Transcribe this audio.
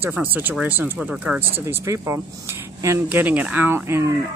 Different situations with regards to these people and getting it out and